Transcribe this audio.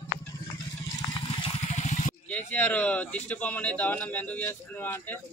కేసీఆర్ దిష్టి బొమ్మని దహనం ఎందుకు చేస్తున్నారు అంటే.